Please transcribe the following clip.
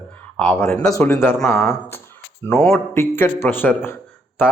அவர் என்ன சொல்லியிருந்தாருன்னா, no ticket pressure.